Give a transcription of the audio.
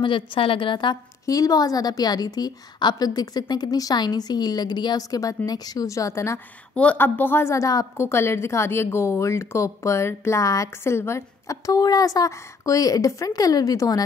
मुझे अच्छा लग रहा था। हील बहुत ज़्यादा प्यारी थी, आप लोग देख सकते हैं कितनी शाइनी सी हील लग रही है। उसके बाद नेक्स्ट शूज़ जो आता है ना, वो अब बहुत ज़्यादा आपको कलर दिखा दिया, gold, copper, black, silver. अब थोड़ा सा कोई डिफरेंट कलर भी तो होना।